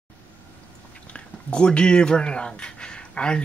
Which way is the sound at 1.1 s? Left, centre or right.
Left.